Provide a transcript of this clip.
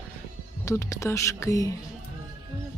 Тут пташки.